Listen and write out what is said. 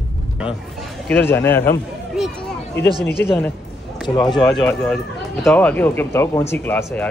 हाँ, किधर जाना है यार हम? इधर से नीचे जाना है। चलो आ जाओ आ जाओ आ जाओ आ जाओ। बताओ आगे होके बताओ कौन सी क्लास है यार।